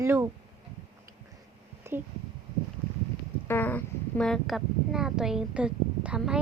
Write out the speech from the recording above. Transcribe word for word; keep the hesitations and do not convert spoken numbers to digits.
รูป ที่ อ่าเหมือนกับหน้าตัวเองเธอทำให้